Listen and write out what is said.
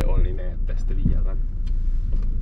Oli netes tuh di jalan.